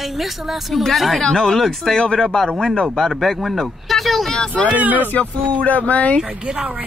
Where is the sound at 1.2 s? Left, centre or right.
Centre.